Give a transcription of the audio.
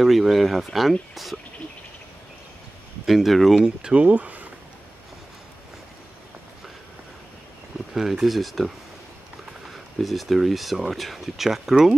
Everywhere have ants in the room too. Okay, this is the resort, the Checkroom.